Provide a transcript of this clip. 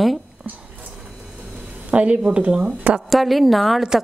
அதிலே போட்டுக்கலாம். தக்காளி 4.